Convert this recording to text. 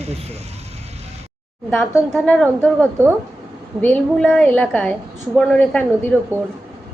দাঁতন থানার অন্তর্গত বেলমুলা এলাকায় সুবর্ণরেখা নদীর ওপর।